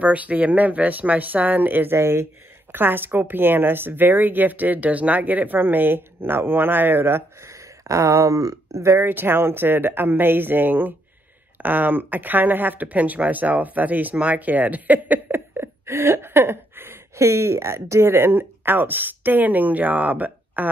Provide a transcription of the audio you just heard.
University of Memphis. My son is a classical pianist, very gifted, does not get it from me, not one iota. Very talented, amazing. I kind of have to pinch myself that he's my kid. He did an outstanding job.